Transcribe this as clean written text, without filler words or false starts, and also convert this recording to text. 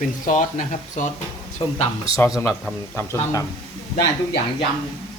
เป็นซอสนะครับ ซอสส้มตำ ซอสสำหรับทำส้มต ได้ทุกอย่างยำ